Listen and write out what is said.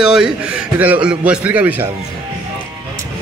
Hoy, i ho explica Vicent.